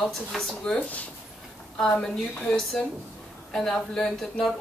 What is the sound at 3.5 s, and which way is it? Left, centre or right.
Speech, centre.